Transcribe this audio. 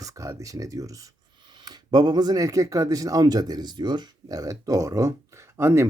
Kız kardeşine diyoruz. Babamızın erkek kardeşine amca deriz diyor. Evet, doğru. Annem.